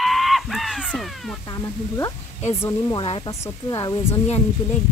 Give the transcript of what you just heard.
দেখিছ মতা মানুহবোৰক, এজনী মৰাৰ পাছতো আৰু এজনী আনিবলৈ।